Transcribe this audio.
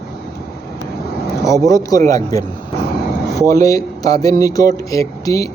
অবরোধ করে রাখবেন। ফলে তাদের নিকট একটি।